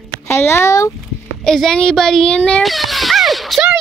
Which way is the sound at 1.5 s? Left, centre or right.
Centre.